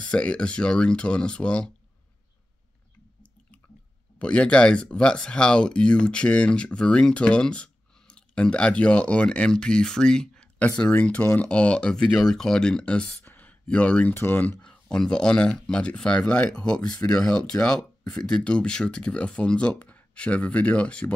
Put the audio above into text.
Set it as your ringtone as well. But yeah, guys, that's how you change the ringtones and add your own MP3 as a ringtone or a video recording as your ringtone on the Honor Magic 5 Lite. Hope this video helped you out. If it did do, be sure to give it a thumbs up, share the video. It's your boy.